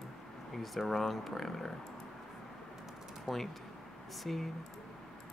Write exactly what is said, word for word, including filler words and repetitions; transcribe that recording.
I used the wrong parameter. Point seed.